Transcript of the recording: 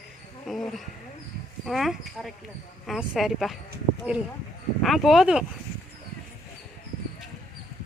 ஆ ஆ சரிப்பா, இருங்க. ஆ போதும்.